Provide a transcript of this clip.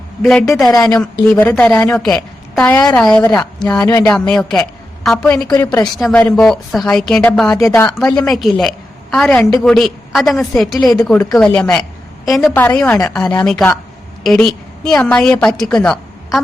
Blood തരാനും liver തരാനും ഒക്കെ തയ്യാറായവരാ ഞാനും എന്റെ അമ്മയൊക്കെ. അപ്പൊ എനിക്കൊരു പ്രശ്നം വരുമ്പോ സഹായിക്കേണ്ട ബാധ്യത വല്യമ്മയ്ക്കില്ലേ? ആ രണ്ടു കൂടി അതങ്ങ് സെറ്റിൽ ചെയ്ത് കൊടുക്ക് വല്യമ്മേ എന്ന് പറയുവാണ് അനാമിക. എടി, നീ അമ്മായിയെ പറ്റിക്കുന്നോ?